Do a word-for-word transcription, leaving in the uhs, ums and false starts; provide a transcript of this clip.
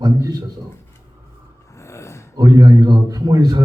만지셔서 어린아이가 부모의 사랑.